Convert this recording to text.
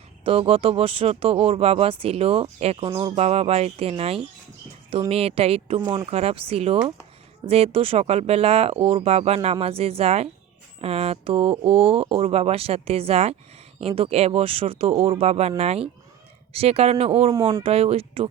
তো গত বছর তো ওর বাবা ছিল, এখন ওর বাবা বাড়িতে নাই। তো মেয়েটা একটু মন খারাপ ছিল, যেহেতু সকালবেলা ওর বাবা নামাজে যায়, তো ও ওর বাবার সাথে যায়, কিন্তু এবছর তো ওর বাবা নাই, সে কারণে ওর মনটাও একটু।